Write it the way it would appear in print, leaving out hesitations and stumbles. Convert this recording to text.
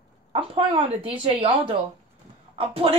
I'm putting on the DJ Yondu. I'm putting.